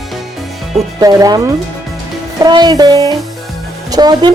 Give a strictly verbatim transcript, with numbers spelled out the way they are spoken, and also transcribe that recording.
ഉത്തരം ഫ്രൈഡേ. ചോദ്യം.